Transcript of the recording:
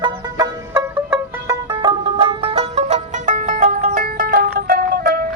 (no speech)